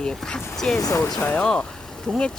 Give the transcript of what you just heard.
각지에서 오셔요. 동해.